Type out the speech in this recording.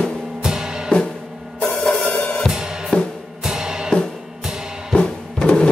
(no speech)